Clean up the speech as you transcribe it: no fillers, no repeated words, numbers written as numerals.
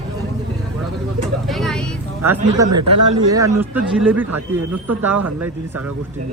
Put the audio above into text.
अस्मिता भेटायला आली आहे आणि नुसतं जिलेबी खातीये, नुसतं दाव हाणलाय तिने सगळ्या गोष्टींनी.